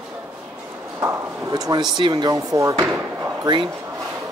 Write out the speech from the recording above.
Which one is Steven going for? Green?